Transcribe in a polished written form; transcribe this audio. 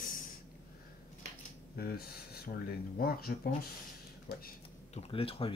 Ce sont les noirs, je pense. Ouais. Donc les 3